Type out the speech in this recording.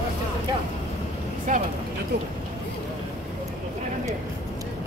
Sábado, YouTube.